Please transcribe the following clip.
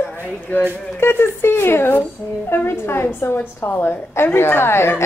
Very good. Good to see you. Every time, so much taller. Every time.